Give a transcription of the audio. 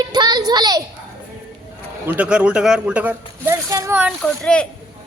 विठ्ठल झोले. उलट कर, उलट कर, उलट कर. दर्शन मोहन कोटरे.